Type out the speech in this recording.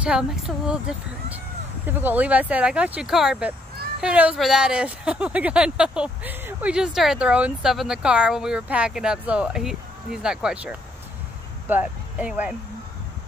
Hotel makes it a little different. Difficult. Levi said, I got your card, but who knows where that is. I'm like, I know. We just started throwing stuff in the car when we were packing up, so he's not quite sure. But anyway.